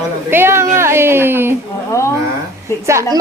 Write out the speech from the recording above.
Kaya nga eh. Oo. Sa,